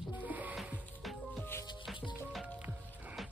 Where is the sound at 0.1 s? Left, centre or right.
Right.